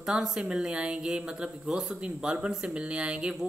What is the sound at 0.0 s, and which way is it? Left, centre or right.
A woman's voice, centre.